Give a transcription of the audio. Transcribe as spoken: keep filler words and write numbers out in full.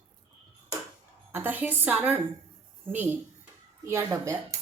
आता हे सारण मी या डब्यात.